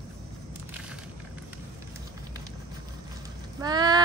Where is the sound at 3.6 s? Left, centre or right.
Centre.